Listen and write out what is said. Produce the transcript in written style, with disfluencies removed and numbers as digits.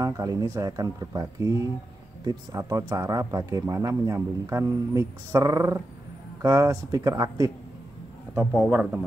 Kali ini saya akan berbagi tips atau cara bagaimana menyambungkan mixer ke speaker aktif atau power, teman.